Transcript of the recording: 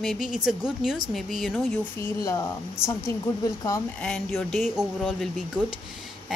Maybe it's a good news. Maybe you feel something good will come and your day overall will be good.